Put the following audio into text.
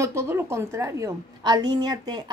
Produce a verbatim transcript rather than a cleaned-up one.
Todo lo contrario, alíñate.